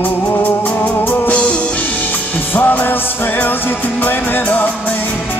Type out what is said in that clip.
If all else fails, you can blame it on me.